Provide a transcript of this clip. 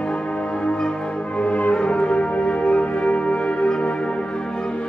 (no speech)